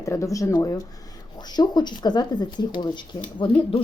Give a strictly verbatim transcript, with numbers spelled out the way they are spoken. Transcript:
довжиною. Що хочу сказати за ці голочки? Вони дуже